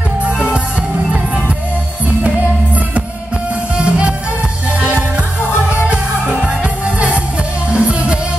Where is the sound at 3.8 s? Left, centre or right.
Centre.